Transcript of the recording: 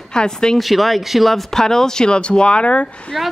Has things she likes. She loves puddles. She loves water.